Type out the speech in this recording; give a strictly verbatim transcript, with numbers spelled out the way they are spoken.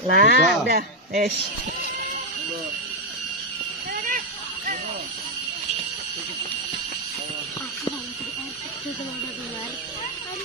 Lah, udah. Es.